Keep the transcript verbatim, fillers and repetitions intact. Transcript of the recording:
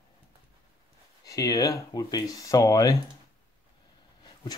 here would be thigh, which